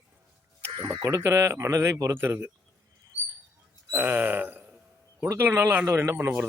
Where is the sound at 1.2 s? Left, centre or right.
Right.